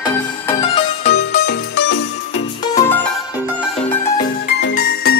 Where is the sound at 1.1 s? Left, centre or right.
Left.